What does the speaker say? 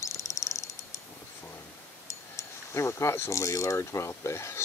What fun. Never caught so many largemouth bass.